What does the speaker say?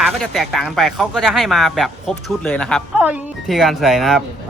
ก็จะแตกต่างกันไปเขาก็จะให้มาแบบครบชุดเลยนะครับ วิธีการใส่นะครับ